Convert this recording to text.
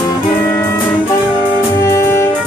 (no speech)